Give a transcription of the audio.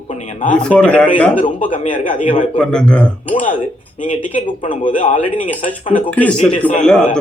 பண்ணீங்கன்னா பிஃபோர் ஹேண்டாக வந்து ரொம்ப கம்மியா இருக்கு, அதிக வாய்ப்பு இருக்கு. பண்ணுங்க. மூணாவது, நீங்க டிக்கெட் புக் பண்ணும்போது ஆல்ரெடி நீங்க சர்ச் பண்ண குக்கீஸ் குக்கீஸ் இருக்குமில்ல, அந்த.